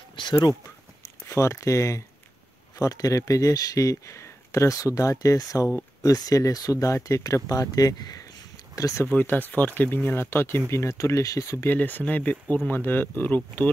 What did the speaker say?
Se rup foarte, foarte repede și trebuie sudate sau îs ele sudate, crăpate. Trebuie să vă uitați foarte bine la toate îmbinăturile și sub ele să nu aibă urmă de ruptură.